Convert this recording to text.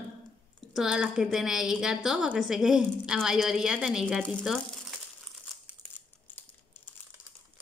Todas las que tenéis gatos, porque sé que la mayoría tenéis gatitos.